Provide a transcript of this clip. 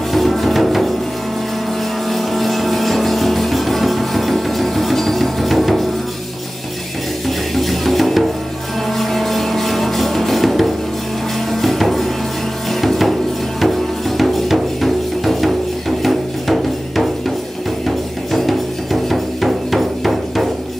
(no speech)